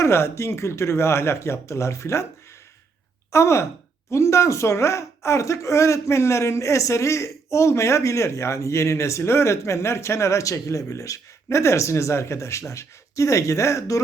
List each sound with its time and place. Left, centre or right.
0.0 s speech: left
3.3 s speech: left